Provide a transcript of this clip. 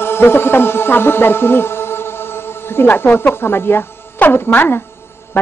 Besok kita mesti cabut dari sini. Susi nggak cocok sama dia. Cabut kemana?